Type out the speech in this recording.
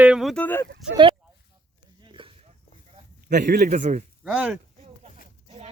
মুতো যাচ্ছে না, হেভি লাগতেছে। এই।